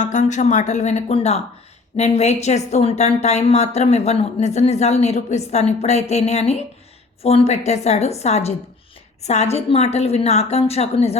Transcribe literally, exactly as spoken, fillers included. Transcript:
ఆకాంక్ష మాటలు వినకుండా నేను వెయిట్ చేస్తూ ఉంటాను, టైం మాత్రం ఇవ్వను, నిజ నిజాలు నిరూపిస్తాను ఇప్పుడైతేనే అని ఫోన్ పెట్టేశాడు సాజిద్. సాజిద్ మాటలు విన్న ఆకాంక్షకు నిజం.